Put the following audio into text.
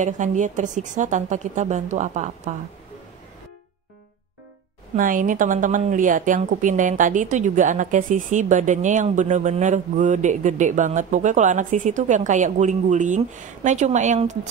Biarkan dia tersiksa tanpa kita bantu apa-apa. Nah ini teman-teman lihat, yang kupindahin tadi itu juga anaknya Sisi, badannya yang bener-bener gede-gede banget. Pokoknya kalau anak Sisi tuh yang kayak guling-guling. Nah cuma yang